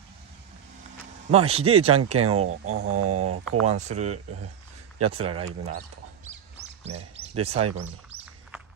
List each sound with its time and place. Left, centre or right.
1.3 s speech: centre
2.6 s speech: right
3.6 s speech: centre
6.8 s speech: centre